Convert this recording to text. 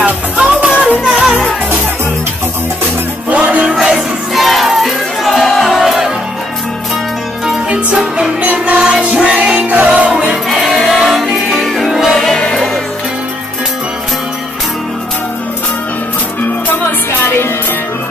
Oh, what a night. Born and raised in South Detroit. He took the midnight train going anywhere. Come on, Scotty.